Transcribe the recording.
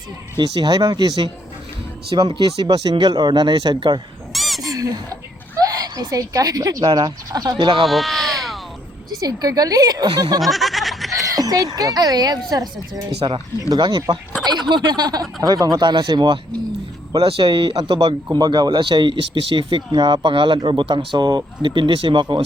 Kisi. Hi, Ma'am Kisi. Si Ma'am Kisi ba single or nanay sidecar? May sidecar. Nana, pila ka buk? Si sidecar gali. Sidecar. Ay, ay, sir, sir, sir. Isa ra. Dugangi pa. Ayaw na. Ako'y pangutana sa imo ah. Wala siya antubag, kumbaga wala siya specific nga pangalan or butang, so depende sa imo kung.